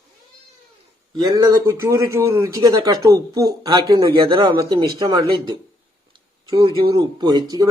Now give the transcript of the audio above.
ಎಲ್ಲದಕ್ಕೂ ಚೂರು ಚೂರು ರುಚಿಗೆ ತಕ್ಕಷ್ಟು ಉಪ್ಪು ಹಾಕೊಂಡು ಹೋಗಿ ಅದರ ಮತ್ತೆ ಮಿಶ್ರ ಮಾಡಲಿದ್ದು. ಚೂರು ಚೂರು ಉಪ್ಪು, ಹೆಚ್ಚಿಗೆ.